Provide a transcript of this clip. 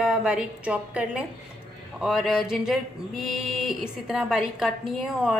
बारीक चॉप कर लें और जिंजर भी इसी तरह बारीक काटनी है और।